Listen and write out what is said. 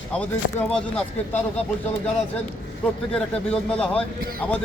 আমাদের স্নেহভাজন আজকের তারকা পরিচালক যারা আছেন প্রত্যেকের একটা মিলন মেলা হয়। আমাদের।